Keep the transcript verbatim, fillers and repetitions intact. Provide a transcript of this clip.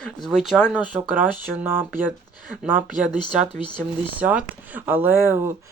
Звичайно, що краще на п'ять на п'ятдесят вісімдесят, але.